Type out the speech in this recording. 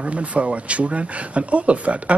For our children and all of that.